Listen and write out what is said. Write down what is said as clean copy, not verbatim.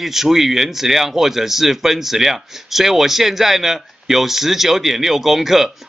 除以原子量或者是分子量，所以我现在呢有19.6公克。